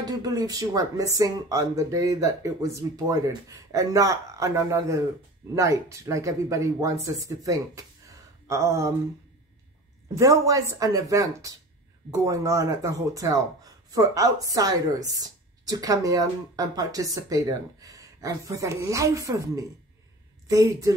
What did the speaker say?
I do believe she went missing on the day that it was reported and not on another night, like everybody wants us to think. There was an event going on at the hotel for outsiders to come in and participate in. And for the life of me, they